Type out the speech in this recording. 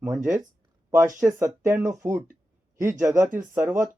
म्हणजेच 597 फूट ही जगातील सर्वात.